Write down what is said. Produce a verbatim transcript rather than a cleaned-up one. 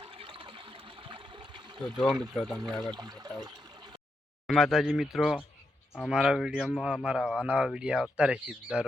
તો જો મિત્રો, તમે આગળ બતાવું. માતાજી મિત્રો, અમારા વિડીયોમાં અમારા નવા વિડીયો આવતા રહેશે દર.